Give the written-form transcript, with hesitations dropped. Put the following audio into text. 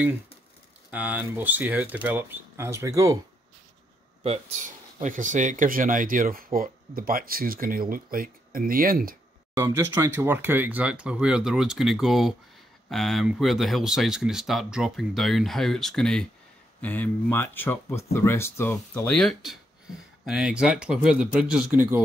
And we'll see how it develops as we go. But like I say, it gives you an idea of what the backscene is going to look like in the end. So I'm just trying to work out exactly where the road's going to go, where the hillside's going to start dropping down, how it's going to match up with the rest of the layout, and exactly where the bridge is going to go.